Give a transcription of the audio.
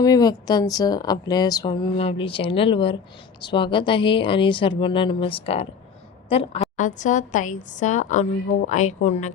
स्वामी भक्तांचं आपल्या स्वामी माऊली चॅनलवर स्वागत आहे आणि सर्वांना नमस्कार. तर आजचा ताईचा अनुभव ऐकून.